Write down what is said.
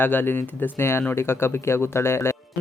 ಆಗ ಅಲ್ಲಿ ನಿಂತಿದ್ದ ಸ್ನೇಹ ನೋಡಿ ಕಕ್ಕಾಬಿಕ್ಕಿ ಆಗುತ್ತಾಳೆ.